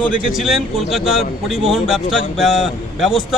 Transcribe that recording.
দেখেছিলেন কলকাতার পরিবহন ব্যবস্থা।